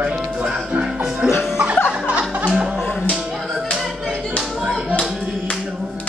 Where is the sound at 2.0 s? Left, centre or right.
Right.